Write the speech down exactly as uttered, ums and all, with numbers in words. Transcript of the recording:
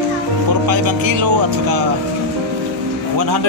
four five ang kilo at saka one hundred.